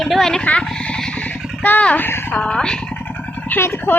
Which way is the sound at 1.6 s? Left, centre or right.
Left.